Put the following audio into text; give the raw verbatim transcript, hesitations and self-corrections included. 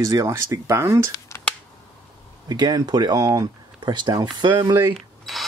Is the elastic band. Again, put it on, press down firmly.